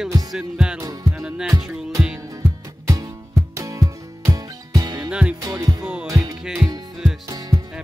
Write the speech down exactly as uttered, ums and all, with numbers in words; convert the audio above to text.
Fearless in battle and a natural leader. And in nineteen forty-four he became the first.